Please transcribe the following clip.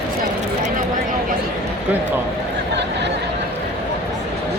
그러니까.